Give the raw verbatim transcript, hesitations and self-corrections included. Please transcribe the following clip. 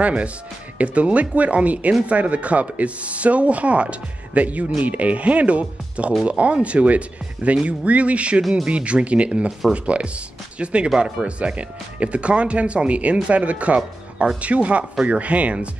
Premise, if the liquid on the inside of the cup is so hot that you need a handle to hold on to it, then you really shouldn't be drinking it in the first place. Just think about it for a second. If the contents on the inside of the cup are too hot for your hands,